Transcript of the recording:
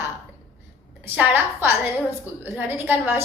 શાળા father school.